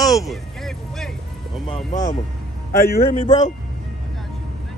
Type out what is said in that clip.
Over. On my mama. Hey, you hear me, bro? I got you.